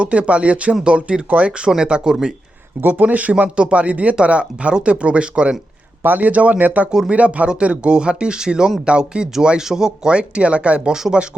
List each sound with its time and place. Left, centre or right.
0.0 s speech: right
2.8 s speech: right
6.0 s speech: right; by 11.3 s centre